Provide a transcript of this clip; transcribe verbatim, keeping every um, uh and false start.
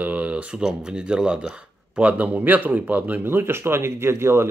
судом в Нидерландах по одному метру и по одной минуте, что они где делали.